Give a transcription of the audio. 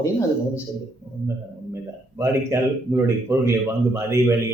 அப்படின்னு அது வந்து சேர்ந்துடும். உண்மைதான், உண்மைதான். வாடிக்கையாளர் உங்களுடைய பொருட்களை வாங்கும் அதே வேளையில்.